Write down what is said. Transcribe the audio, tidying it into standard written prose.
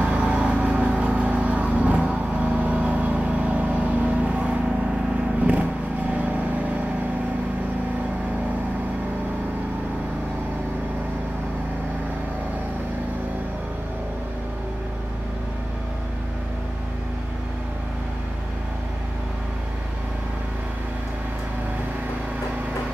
(no speech)